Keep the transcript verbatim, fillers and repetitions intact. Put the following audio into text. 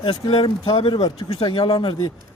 Eskilerin bir tabiri var. Tükürsen yalanır diye.